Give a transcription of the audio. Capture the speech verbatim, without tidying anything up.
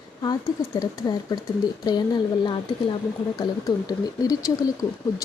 ఆర్థిక స్థిరత్వం ఏర్పడుతుంది. ప్రయాణాల వల్ల ఆర్థిక లాభం కూడా కలుగుతూ ఉంటుంది. నిరుద్యోగులకు ఉద్యోగ.